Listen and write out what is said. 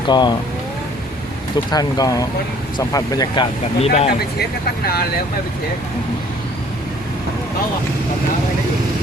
ก็ ทุกท่านก็ สัมผัสบรรยากาศแบบนี้ได้ จะไปเช็คก็ตั้งนานแล้วไม่ไปเช็ค เอาอ่ะ